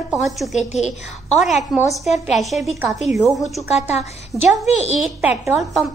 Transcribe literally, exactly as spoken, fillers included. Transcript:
पहुंच चुके थे और एटमॉस्फेयर प्रेशर भी काफी लो हो चुका था। जब वे एक पेट्रोल पंप।